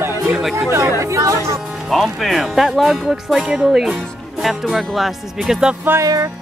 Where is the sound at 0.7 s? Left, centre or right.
Right.